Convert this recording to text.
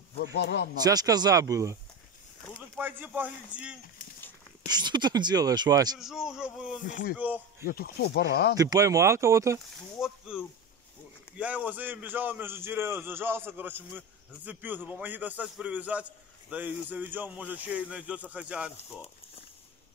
Баран. Вся ж коза была. Ну так пойди погляди. Что там делаешь, Вася? Держу уже, бы он не Нихуя. Спек. Это кто, баран? Ты поймал кого-то? Ну вот, я его за ним бежал между деревьев, зажался, короче, мы зацепился, помоги достать, привязать, да и заведем, может, чей найдется хозяин кто.